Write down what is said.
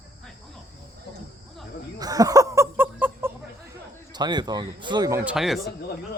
잔인했다 방금. 수석이 방금 잔인했어.